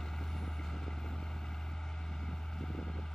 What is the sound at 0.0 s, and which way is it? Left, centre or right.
Vehicle, centre.